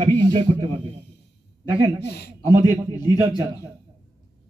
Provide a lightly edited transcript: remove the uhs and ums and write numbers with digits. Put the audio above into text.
Enjoy করতে পারবে। দেখেন আমাদের লিডার যারা।